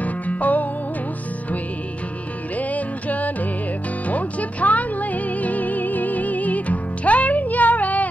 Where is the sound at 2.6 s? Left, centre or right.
Left.